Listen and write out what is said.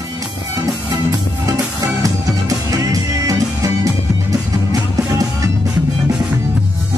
(no speech)